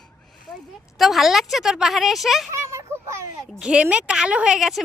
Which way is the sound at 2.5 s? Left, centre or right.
Right.